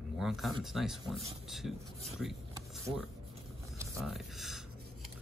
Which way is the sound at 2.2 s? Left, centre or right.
Centre.